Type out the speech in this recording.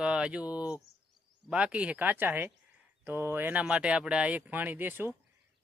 હજુ બાકી છે, કાચા છે, તો એના માટે આપણે આ એક પાણી દેશું.